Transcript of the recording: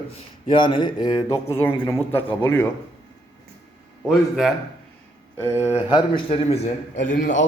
Yani 9-10 günü mutlaka buluyor. O yüzden her müşterimizin elinin